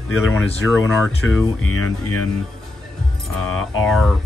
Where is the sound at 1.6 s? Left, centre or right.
Left.